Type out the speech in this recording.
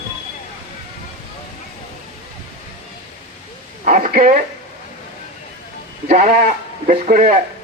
আজকে যারা বিশেষ করে।